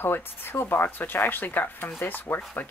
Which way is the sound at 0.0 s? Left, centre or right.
Left.